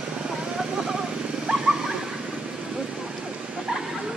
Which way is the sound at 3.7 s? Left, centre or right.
Centre.